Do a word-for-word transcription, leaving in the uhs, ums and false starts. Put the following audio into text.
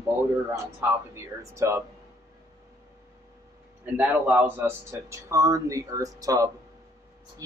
Motor on top of the EarthTub, and that allows us to turn the EarthTub.